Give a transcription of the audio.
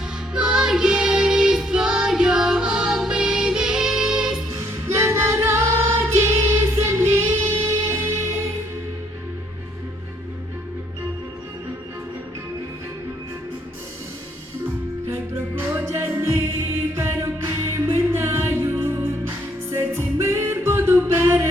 Моє різдво його милість для народів землі. Хай проходять дні, хай роки минають, в серці мир буду.